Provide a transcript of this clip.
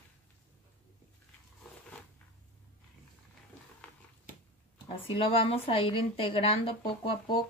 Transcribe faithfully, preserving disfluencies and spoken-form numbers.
Así lo vamos a ir integrando poco a poco.